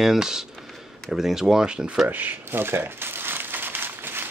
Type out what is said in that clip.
Hands. Everything's washed and fresh. Okay.